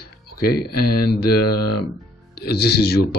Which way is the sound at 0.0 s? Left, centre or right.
Left.